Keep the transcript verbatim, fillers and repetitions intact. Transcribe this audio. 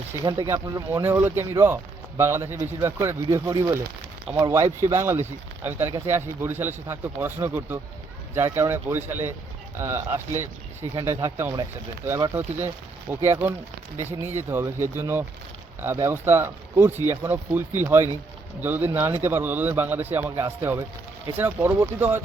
সেখান থেকে আপনাদের মনে হলো কি আমি র বাংলাদেশে বেশিরভাগ করে ভিডিও করি বলে। আমার ওয়াইফ সে বাংলাদেশি, আমি তার কাছে আসি, বরিশালে সে থাকতো, পড়াশোনা করতো, যার কারণে বরিশালে আসলে সেইখানটায় থাকতাম আমরা একসাথে। তো ব্যাপারটা হচ্ছে যে ওকে এখন দেশে নিয়ে যেতে হবে, সেই জন্য ব্যবস্থা করছি, এখনও ফুলফিল হয়নি। যতদিন না নিতে পারবো ততদিন বাংলাদেশে আমাকে আসতে হবে। এছাড়াও পরবর্তীতে হয়তো।